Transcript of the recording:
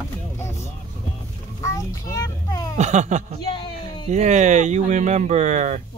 It's a camper. Yay! Yay, you remember.